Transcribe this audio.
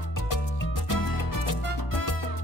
(no speech)